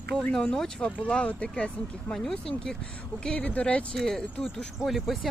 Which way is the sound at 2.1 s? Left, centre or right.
Centre.